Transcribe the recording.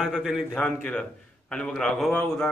एकदा त्यांनी ध्यान केलं आणि मग राघोबा उदार.